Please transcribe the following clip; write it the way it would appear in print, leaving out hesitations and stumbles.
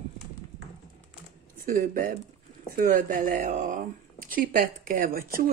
Föl bele a csipetke vagy.